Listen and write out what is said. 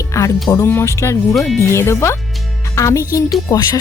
আর গরম মশলার গুঁড়ো দিয়ে দেবো। আমি কিন্তু কষার।